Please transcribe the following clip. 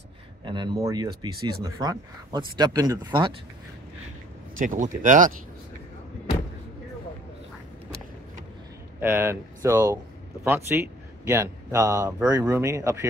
And then more USB-Cs in the front. Let's step into the front, take a look at that. And so the front seat, again, very roomy up here.